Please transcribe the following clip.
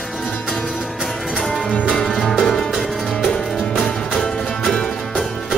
(no speech)